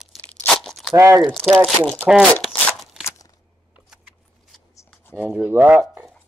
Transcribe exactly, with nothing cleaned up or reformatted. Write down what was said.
Packers, Texans, Colts. Andrew Luck.